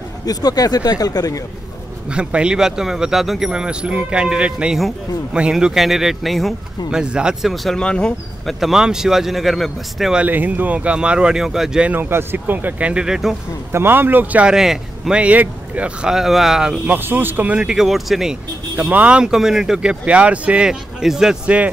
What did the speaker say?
इसको कैसे टैकल करेंगे आप? पहली बात तो मैं बता दूं कि मैं मुस्लिम कैंडिडेट नहीं हूं, मैं हिंदू कैंडिडेट नहीं हूं, मैं ज़ात से मुसलमान हूं। मैं तमाम शिवाजी नगर में बसने वाले हिंदुओं का, मारवाड़ियों का, जैनों का, सिखों का कैंडिडेट हूं। तमाम लोग चाह रहे हैं, मैं एक मखसूस कम्युनिटी के वोट से नहीं, तमाम कम्युनिटी के प्यार से, इज्जत से।